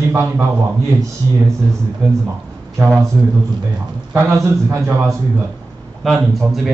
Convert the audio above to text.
经帮你把网页 CSS 跟什么 JavaScript 都准备好了。刚刚是只看 JavaScript，那你从这边。